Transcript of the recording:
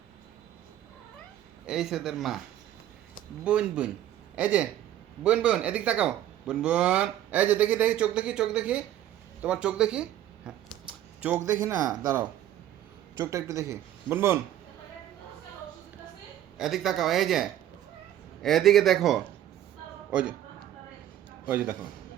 এই সেদের মা বোন বোন, এই যে বোন বোন, এদিক তাকাও বোন বোন, এই যে দেখি দেখি, চোখ দেখি, চোখ দেখি, তোমার চোখ দেখি, হ্যাঁ চোখ দেখি না, দাঁড়াও চোখটা একটু দেখি। বোন বোন এদিক তাকাও, এই যে এদিকে দেখো, ওই যে ওই যে দেখো।